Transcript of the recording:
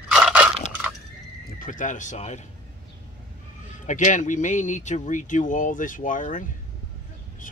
Put that aside. Again, we may need to redo all this wiring.